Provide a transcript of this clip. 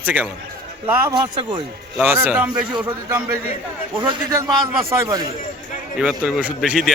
হচ্ছে কেমন? লাভ হচ্ছে কই? লাভ হচ্ছে না। দাম বেশি, ওষুধের দাম বেশি, ওষুধ দিতে 5 বা 6 পারবে। এবার তো ওষুধ বেশি।